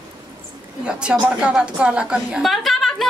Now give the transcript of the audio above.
अच्छा बड़का बात कहला कनिया। बड़का बात नहीं।